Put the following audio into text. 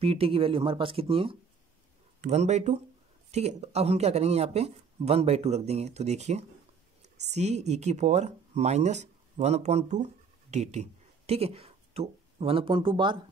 PT की value हमारे पास कितनी है, 1/2, ठीक है। तो अब हम क्या करेंगे, यहाँ पे 1/2 रख देंगे। तो देखिए सी ई की power minus 1/2 dt, ठीक है। तो 1/2 बार।